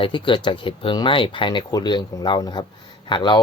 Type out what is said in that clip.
ที่เกิดจากเหตุเพลิงไหม้ภายในครัวเรือนของเรานะครับ หากเรา